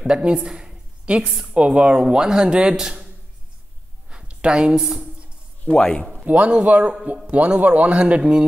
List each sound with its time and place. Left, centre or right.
0.0 s a woman's voice: centre
4.1 s a sound: centre
4.7 s speech: centre
5.7 s speech: centre
6.3 s a man's voice: centre